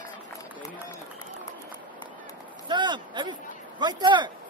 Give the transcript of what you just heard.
Sam, right there.